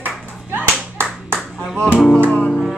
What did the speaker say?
I love the phone, man.